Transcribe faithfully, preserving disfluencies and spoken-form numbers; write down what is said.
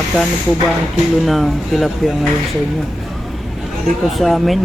Magkano po ba ang kilo ng tilapia ngayon sa inyo? Dito sa amin,